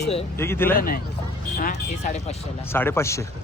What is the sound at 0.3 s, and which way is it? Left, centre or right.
Speech, centre.